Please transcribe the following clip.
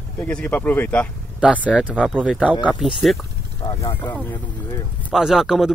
Peguei esse aqui pra aproveitar. Tá certo, vai aproveitar o capim seco. Fazer uma caminha do bezerro. Fazer uma cama do